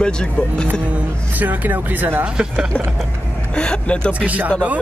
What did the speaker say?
Magic Ball. 3 roky neuklizená. Netopíš tam.